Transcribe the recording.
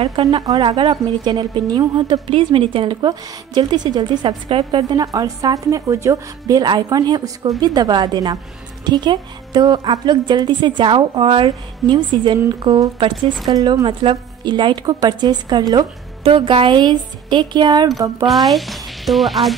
करना। और अगर आप मेरे चैनल पे न्यू हो तो प्लीज़ मेरे चैनल को जल्दी से जल्दी सब्सक्राइब कर देना और साथ में वो जो बेल आइकॉन है उसको भी दबा देना, ठीक है। तो आप लोग जल्दी से जाओ और न्यू सीज़न को परचेस कर लो, मतलब इलाइट को परचेस कर लो। तो guys take care, bye bye. तो आज।